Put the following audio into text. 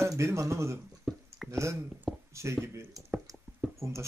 Benim anlamadığım neden şey gibi kum taşı.